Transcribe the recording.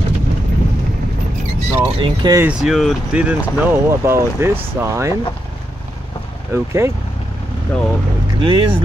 So in case you didn't know about this sign, okay, so